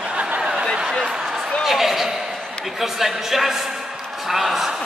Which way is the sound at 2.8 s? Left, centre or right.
Centre.